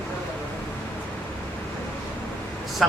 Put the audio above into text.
Sa.